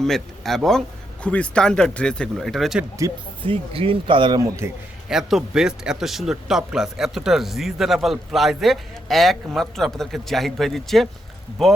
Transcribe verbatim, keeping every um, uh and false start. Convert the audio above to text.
আহমেদ এবং খুবই standard dress এগুলো। এটা রয়েছে deep sea green কালারের মধ্যে। এত বেস্ট, এত সুন্দর, টপ ক্লাস, এতটা রিজনেবল প্রাইসে একমাত্র আপনাদেরকে জাহিদ ভাই দিচ্ছে।